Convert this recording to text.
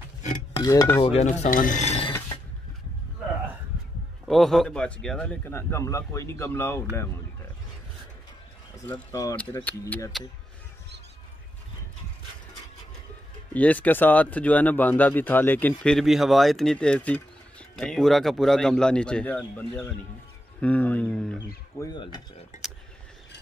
ये तो हो गया नुकसान। ओहो। ते बच गया था, लेकिन गमला कोई नहीं, गमला होर लै आवांगे। असल तार ते रखी दी है इत्थे। ये इसके साथ जो है ना बांधा भी था, लेकिन फिर भी हवा इतनी तेज थी कि पूरा का पूरा गमला नीचे। बंदिया दा नहीं। कोई गल नहीं।